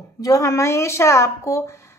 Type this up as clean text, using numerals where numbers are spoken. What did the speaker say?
जो हमेशा आपको।